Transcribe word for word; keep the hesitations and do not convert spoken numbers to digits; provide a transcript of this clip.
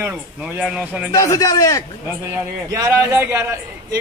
नौ हजार नौ सौ दस हजार एक। दस हजार एक। ग्यारह हजार ग्यारह।